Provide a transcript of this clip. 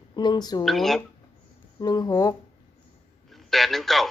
10 16 16 18 19